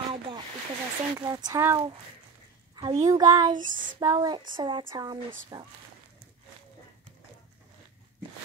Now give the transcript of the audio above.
Add that because I think that's how you guys spell it, so that's how I'm gonna spell it.